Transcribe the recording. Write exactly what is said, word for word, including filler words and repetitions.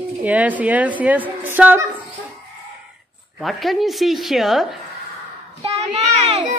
Yes, yes, yes. Stop. What can you see here? Tunnel.